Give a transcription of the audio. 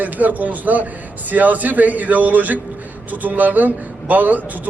Konusunda siyasi ve ideolojik tutumlarının.